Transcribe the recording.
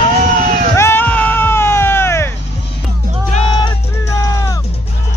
Jai Shri Ram.